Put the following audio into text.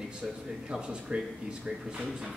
It helps us create these great preserves and